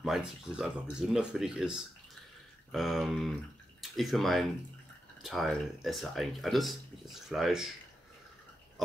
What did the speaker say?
Meinst du, dass es einfach gesünder für dich ist? Ich für meinen Teil esse eigentlich alles. Ich esse Fleisch,